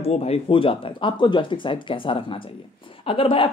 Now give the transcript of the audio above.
वो भाई हो जाता है। तो आपको जॉयस्टिक साइज कैसा रखना चाहिए? अगर भाई आप